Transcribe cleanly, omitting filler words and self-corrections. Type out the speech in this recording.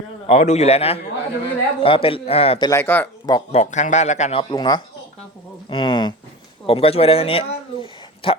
อ๋อดูอยู่แล้วนะ เออเป็นไรก็บอกข้างบ้านแล้วกันเนาะลุงเนาะ ครับผม ผมก็ช่วยได้เท่านี้ ถ้า